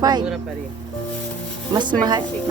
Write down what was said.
Mura pa rin. Mas mahal.